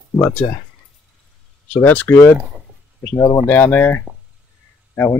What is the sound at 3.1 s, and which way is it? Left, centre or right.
Speech, left.